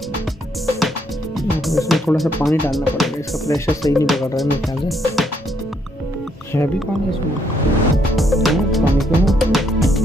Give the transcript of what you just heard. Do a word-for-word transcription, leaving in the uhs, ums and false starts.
इसमें थोड़ा सा पानी डालना पड़ेगा, इसका प्रेशर सही नहीं पकड़ रहा है मेरे ख्याल से। है भी पानी इसमें, है पानी तो है।